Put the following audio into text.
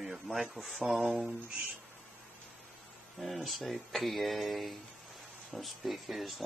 You have microphones, and say PA, some speakers.